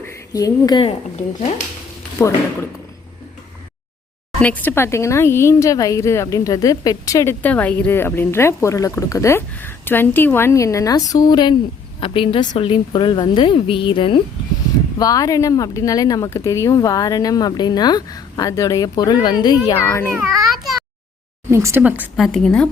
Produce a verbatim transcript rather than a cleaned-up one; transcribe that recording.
எங்கே அப்படின்ற பொருளை கொடுக்கும். நெக்ஸ்ட் பார்த்தீங்கன்னா ஈன்ற வயிறு அப்படின்றது பெற்றெடுத்த வயிறு அப்படின்ற பொருளை கொடுக்குது. டுவெண்ட்டி ஒன் என்னன்னா சூரன் அப்படின்ற சொல்லின் பொருள் வந்து வீரன். வாரணம் அப்படின்னாலே நமக்கு தெரியும், வாரணம் அப்படின்னா அதோடைய பொருள் வந்து யானை. நெக்ஸ்ட் பாக்ஸ் பார்த்தீங்கன்னா.